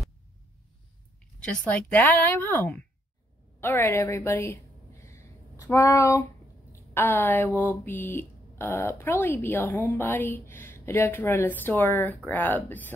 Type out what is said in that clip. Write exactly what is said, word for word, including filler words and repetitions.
Just like that, I'm home. All right, everybody. Tomorrow, I will be, uh, probably be a homebody. I do have to run a store, grab some.